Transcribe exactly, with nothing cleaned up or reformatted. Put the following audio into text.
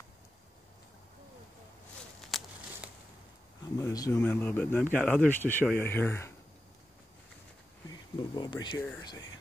I'm going to zoom in a little bit. And I've got others to show you here. Move over here. See.